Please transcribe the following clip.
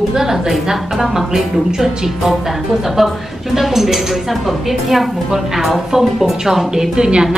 Cũng rất là dày dặn, các bác mặc lên đúng chuẩn chỉnh form dáng của sản phẩm. Chúng ta cùng đến với sản phẩm tiếp theo, một con áo phông cổ tròn đến từ nhà.